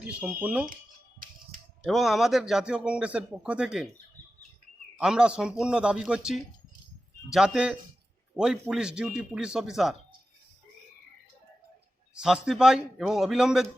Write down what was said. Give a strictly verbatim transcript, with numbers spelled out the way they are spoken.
সম্পূর্ণ এবং আমাদের জাতীয় কংগ্রেসের পক্ষ থেকে আমরা সম্পূর্ণ দাবি করছি যাতে ওই police duty police officer শাস্তি পায় এবং অবিলম্বে।